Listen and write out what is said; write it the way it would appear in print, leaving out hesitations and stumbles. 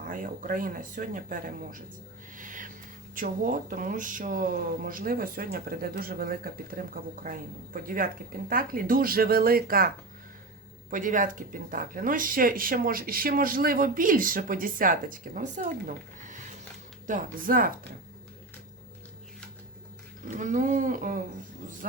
Україна сьогодні переможець. Чого? Тому що, можливо, сьогодні прийде дуже велика підтримка в Україну. По дев'ятки пентаклі дуже велика. По дев'ятки пентаклі. Ну, ще можливо, більше по десяточки, але все одно. Так, завтра. Ну,